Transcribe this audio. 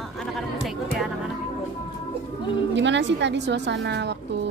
Anak-anak bisa ikut ya, anak-anak ikut. Gimana sih tadi suasana waktu